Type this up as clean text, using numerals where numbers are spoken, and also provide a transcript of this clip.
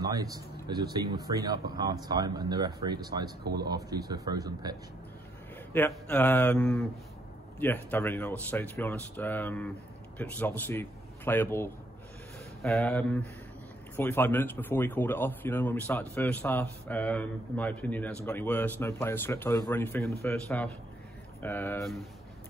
Night, as your team were 3-0 up at half time and the referee decided to call it off due to a frozen pitch. Yeah, don't really know what to say, to be honest. Pitch is obviously playable. 45 minutes before we called it off, you know, when we started the first half, in my opinion, it hasn't got any worse. No players slipped over or anything in the first half.